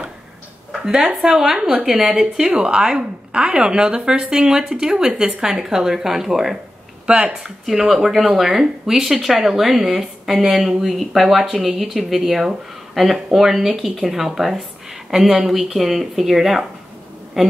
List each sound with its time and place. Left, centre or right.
0.7 s a woman's voice: centre
7.1 s a woman's voice: right
7.6 s a woman's voice: centre
15.3 s speech: centre